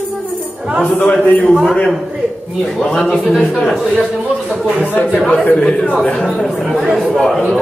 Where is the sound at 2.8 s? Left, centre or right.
Centre.